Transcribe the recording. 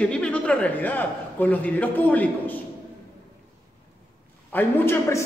Que vive en otra realidad, con los dineros públicos. Hay mucho empresario.